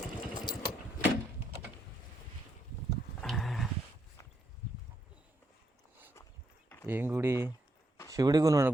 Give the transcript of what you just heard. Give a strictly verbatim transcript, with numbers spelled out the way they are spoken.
ఏం గుడి? శివుడి గుడి.